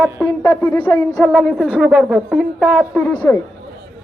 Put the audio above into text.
3:30-এ ইনশাল্লাহ মিছিল শুরু করবো, 3:30-এ।